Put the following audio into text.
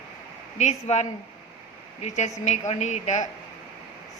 This one you just make only the.